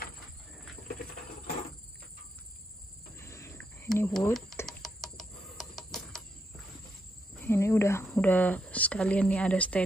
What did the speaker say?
Ini wood. Ini udah sekalian nih ada stand.